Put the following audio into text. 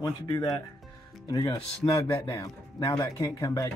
Once you do that, then you're gonna snug that down. Now that can't come back.